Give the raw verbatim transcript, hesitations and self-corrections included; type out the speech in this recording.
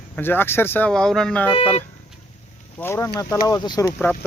म्हणजे अक्षरशः वावरांना तल वावरांना तलावाचं स्वरूप प्राप्त.